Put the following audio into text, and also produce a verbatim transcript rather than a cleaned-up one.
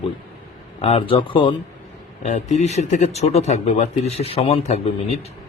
আর যখন তিরিশের থেকে ছোট থাকবে বা তিরিশের সমান থাকবে মিনিট।